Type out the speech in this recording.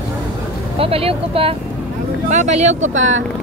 Papalihog ko pa. Papalihog ko pa.